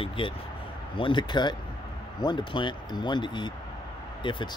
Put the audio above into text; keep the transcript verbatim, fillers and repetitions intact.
Get one to cut, one to plant, and one to eat if it's